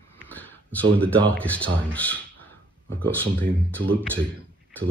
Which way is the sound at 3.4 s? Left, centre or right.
Centre.